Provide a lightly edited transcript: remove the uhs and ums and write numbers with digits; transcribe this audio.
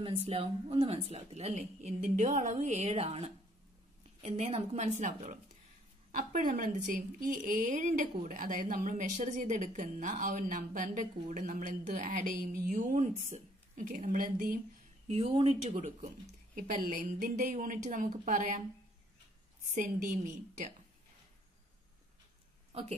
മനസ്സിലാവും? ഒന്നും മനസ്സിലാവത്തില്ല അല്ലേ? എന്തിന്റെയോ അളവ് 7 ആണ് എന്നേ നമുക്ക് മനസ്സിലാവത്തുള്ളൂ. അപ്പോൾ നമ്മൾ എന്ത് ചെയ്യും? ഈ 7-ന്റെ കൂടെ, അതായത് നമ്മൾ മെഷർ ചെയ്തെടുക്കുന്ന ആ ഒരു നമ്പറിന്റെ കൂടെ നമ്മൾ എന്ത് ആഡ് ചെയ്യും? യൂണിറ്റ്സ്. ഓക്കെ, നമ്മൾ എന്ത് ചെയ്യും? യൂണിറ്റ് കൊടുക്കും. ഇപ്പൊ ലെന്തിന്റെ യൂണിറ്റ് നമുക്ക് പറയാം സെന്റിമീറ്റർ. ഓക്കെ.